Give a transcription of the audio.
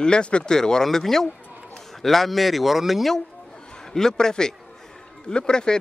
L'inspecteur waroon na fi ñëw, la mairie waroon na ñëw, le préfet.